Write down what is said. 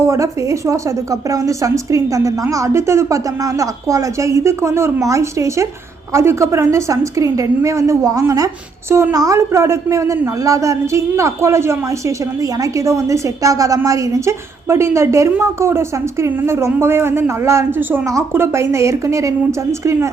Face wash, அதுக்கப்புறம் வந்து sunscreen தந்திருந்தாங்க. அடுத்தது பார்த்தோம்னா வந்து அக்வாலஜியா, இதுக்கு வந்து ஒரு மாய்ஸ்சரைசர், அதுக்கப்புறம் வந்து சன்ஸ்க்ரீன் ரெண்டுமே வந்து வாங்கினேன். ஸோ 4 ப்ராடக்ட்டுமே வந்து நல்லா தான் இருந்துச்சு. இந்த அக்வாலஜியா மாய்ஸ்சரைசர் வந்து எனக்கு ஏதோ வந்து செட் ஆகாத மாதிரி இருந்துச்சு. பட் இந்த டெர்மாக்கோட சன்ஸ்க்ரீன் வந்து ரொம்பவே வந்து நல்லா இருந்துச்சு. ஸோ நான் கூட பயந்தேன், ஏற்கனவே 2-3 சன்ஸ்க்ரீன்.